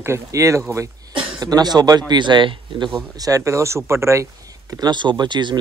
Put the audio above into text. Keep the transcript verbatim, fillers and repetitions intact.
Okay, ये देखो भाई कितना सोबर पीस है। ये देखो साइड पे देखो सुपर ड्राई, कितना सोबर चीज़।